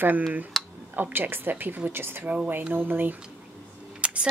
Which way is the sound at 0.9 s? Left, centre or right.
Right.